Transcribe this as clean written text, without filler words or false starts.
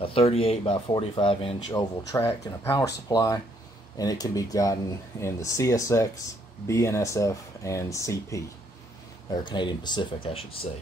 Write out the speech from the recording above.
A 38 by 45 inch oval track and a power supply, and it can be gotten in the CSX, BNSF, and CP, or Canadian Pacific, I should say.